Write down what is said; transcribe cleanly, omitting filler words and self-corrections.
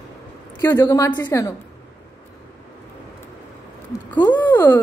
কি হয়েছে, ওকে মারছিস কেন? গুড।